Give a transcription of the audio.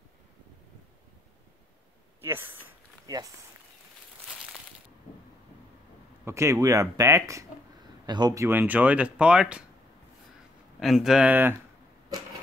Yes, yes. Okay, we are back. I hope you enjoyed that part. And